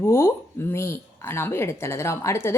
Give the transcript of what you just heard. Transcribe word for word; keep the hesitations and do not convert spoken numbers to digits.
பூமி நம்ம எடுத்து எழுதுறோம். அடுத்தது.